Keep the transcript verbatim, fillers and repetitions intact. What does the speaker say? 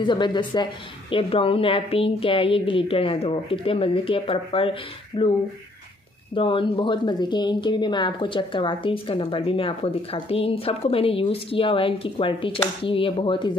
ज़बरदस्त है। ये ब्राउन है, पिंक है, ये ग्लिटर है, दो कितने मज़े के, purple, blue, brown, बहुत मज़े के हैं। इनके भी मैं आपको चेक करवाती हूँ, इसका नंबर भी मैं आपको दिखाती हूँ। इन सबको मैंने यूज़ किया हुआ है, इनकी क्वालिटी चेक की हुई है, बहुत ही।